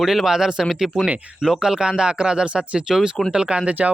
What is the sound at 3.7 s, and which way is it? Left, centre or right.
Speech, right.